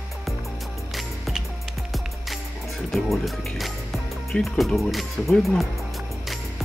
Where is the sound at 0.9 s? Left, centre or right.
Centre.